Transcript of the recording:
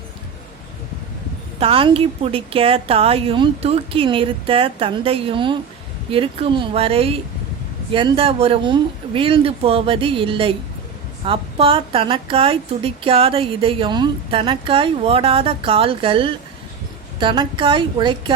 தாங்கி பிடிக்க தாயும் தூக்கி நிறுத்த தந்தையும் இருக்கும் வரை எந்த உறவும் வீழ்ந்து போவது இல்லை. அப்பா தனக்காய் துடிக்காத இதயம், தனக்காய் ஓடாத கால்கள், தனக்காய் உழைக்காத.